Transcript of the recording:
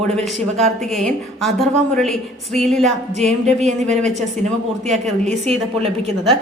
ഒടുവിൽ ശിവകാർത്തികേയൻ, അഥർവ മുരളി, ശ്രീലീല, ജയം രവി എന്നിവരെ വെച്ച് സിനിമ പൂർത്തിയാക്കി റിലീസ് ചെയ്തപ്പോൾ ലഭിക്കുന്നത്.